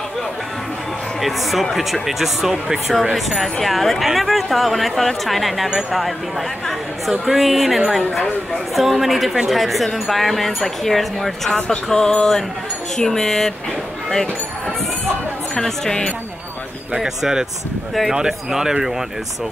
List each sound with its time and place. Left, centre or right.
1.2 s speech: centre
11.5 s speech: left
15.6 s speech: centre
17.0 s speech: centre